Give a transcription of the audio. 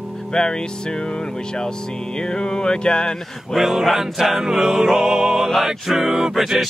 Very soon we shall see you again. We'll rant and we'll roar like true British.